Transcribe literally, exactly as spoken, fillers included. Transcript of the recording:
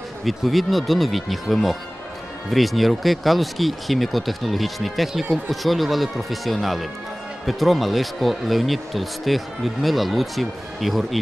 відповідно до новітніх вимог. В різні роки Калуський хіміко-технологічний технікум очолювали професіонали: Петро Малишко, Леонід Толстих, Людмила Луців, Ігор.